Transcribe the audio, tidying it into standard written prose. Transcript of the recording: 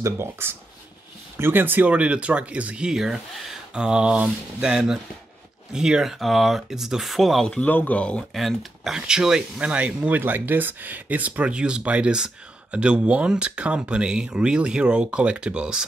The box. You can see already the truck is here. Then here it's the Falout logo, and actually when I move it like this, it's produced by this the Wand Company, Real Hero Collectibles.